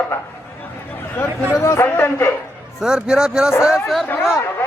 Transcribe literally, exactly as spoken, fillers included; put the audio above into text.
फलटणचे. Sir, फिरा फिरा sir, sir फिरा.